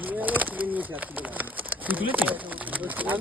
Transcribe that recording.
তুই তুলেছিস?